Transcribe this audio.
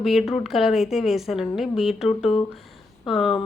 Beetroot colour అయితే వేసానండి. Beetroot.